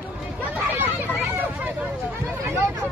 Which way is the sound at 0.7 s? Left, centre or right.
Right.